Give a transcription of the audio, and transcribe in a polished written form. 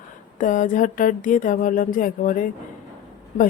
তা ঝাড় টাড় দিয়ে তা ভাবলাম যে একেবারে।